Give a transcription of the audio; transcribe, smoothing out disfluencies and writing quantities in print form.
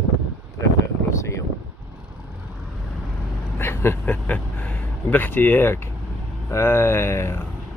طريق l'océan. دختي ياك.